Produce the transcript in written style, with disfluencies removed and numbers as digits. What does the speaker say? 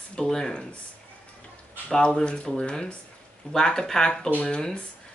Balloons. Balloons, balloons. Wackapack balloons.